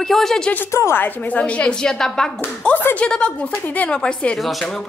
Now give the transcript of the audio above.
Porque hoje é dia de trollagem, meus amigos. Hoje é dia da bagunça. Hoje é dia da bagunça, tá entendendo, meu parceiro? Vocês não chamam eu